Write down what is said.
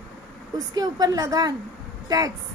उसके ऊपर लगान, टैक्स।